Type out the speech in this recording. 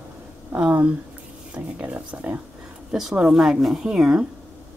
I think I got it upside down. This little magnet here.